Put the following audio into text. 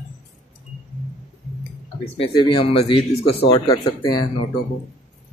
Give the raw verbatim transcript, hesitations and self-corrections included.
अब इसमें से भी हम मज़ीद इसको सॉर्ट कर सकते हैं नोटों को।